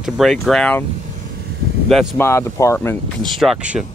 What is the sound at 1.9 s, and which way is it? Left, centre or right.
Speech, centre.